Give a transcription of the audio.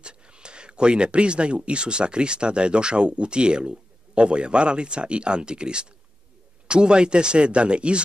Koji ne priznaju Isusa Krista da je došao u tijelu. Ovo je varalica i antikrist. Čuvajte se da ne